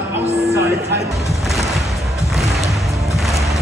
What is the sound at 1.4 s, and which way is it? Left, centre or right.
Music, centre.